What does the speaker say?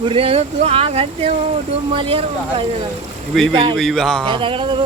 तू आग घालते डोम मालियार. इबे इबे इबे इबे, हा हा. दगडाचा.